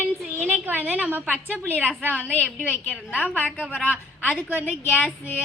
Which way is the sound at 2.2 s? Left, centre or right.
Left.